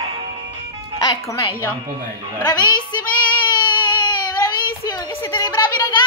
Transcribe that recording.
Ecco, meglio. Un po' meglio, dai. Bravissimi! Bravissimi, perché siete dei bravi ragazzi.